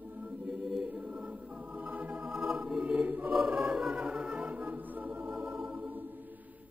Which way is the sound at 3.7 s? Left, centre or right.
Right.